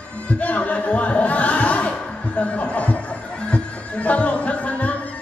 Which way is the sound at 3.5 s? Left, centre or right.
Left.